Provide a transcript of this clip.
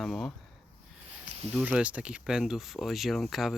Dużo jest takich pędów o zielonkawym.